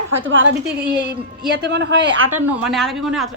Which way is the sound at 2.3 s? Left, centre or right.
Centre.